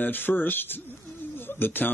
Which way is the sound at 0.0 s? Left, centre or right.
Left.